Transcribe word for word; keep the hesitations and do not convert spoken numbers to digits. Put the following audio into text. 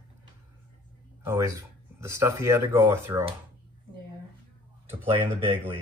Always the stuff he had to go through. Yeah. To play in the big league.